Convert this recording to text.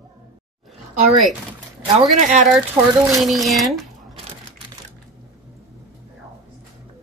All right, now we're gonna add our tortellini in.